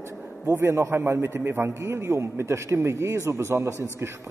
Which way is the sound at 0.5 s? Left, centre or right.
Right.